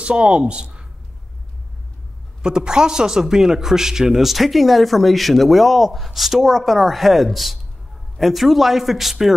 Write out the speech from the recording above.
Psalms. But the process of being a Christian is taking that information that we all store up in our heads and through life experience,